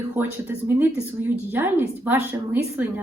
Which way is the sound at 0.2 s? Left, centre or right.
Centre.